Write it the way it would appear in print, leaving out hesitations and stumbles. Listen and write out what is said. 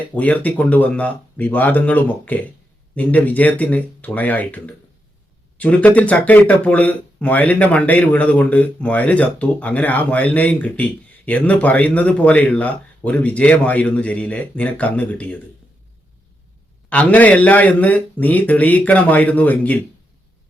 ഉയർത്തിക്കൊണ്ടുവന്ന വിവാദങ്ങളുമൊക്കെ നിന്റെ വിജയത്തിന് തുണയായിട്ടുണ്ട്. ചുരുക്കത്തിൽ ചക്കയിട്ടപ്പോൾ മുയലിന്റെ മണ്ടയിൽ വീണതുകൊണ്ട് മുയൽ ചത്തു, അങ്ങനെ ആ മുയലിനെയും കിട്ടി എന്ന് പറയുന്നത് പോലെയുള്ള ഒരു വിജയമായിരുന്നു ജലീലെ നിനക്കന്ന് കിട്ടിയത്. അങ്ങനെയല്ല എന്ന് നീ തെളിയിക്കണമായിരുന്നുവെങ്കിൽ.